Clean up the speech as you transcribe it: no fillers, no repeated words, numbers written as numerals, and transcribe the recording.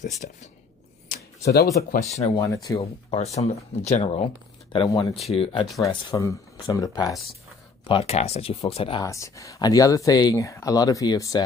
This stuff. So that was a question I wanted to, or some general, that I wanted to address from some of the past podcasts that you folks had asked. And the other thing, a lot of you have said,